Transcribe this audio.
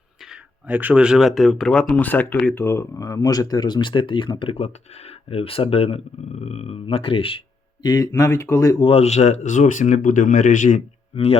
А якщо ви живете в приватному секторі, то можете розмістити їх, наприклад, в себе на криші. І навіть коли у вас вже зовсім не буде в мережі ніяких